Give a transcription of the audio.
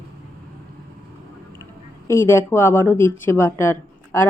এই দেখো আবারও দিচ্ছে বাটার। আর।